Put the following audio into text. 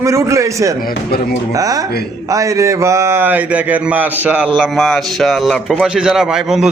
উঠলো এসেন। একবারে মরবো। হ্যাঁ, আই রে ভাই, দেখেন মাশাআল্লাহ মাশাআল্লাহ। প্রবাসী যারা ভাই বন্ধু।